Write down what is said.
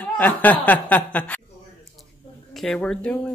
Okay, we're doing.